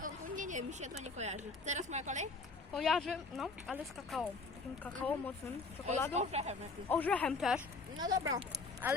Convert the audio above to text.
Ogólnie nie, mi się to nie kojarzy. Teraz moja kolej? Kojarzy, no, ale z kakao. Takim kakao mocnym, czekoladą. Z orzechem jakimś. Orzechem też. No dobra.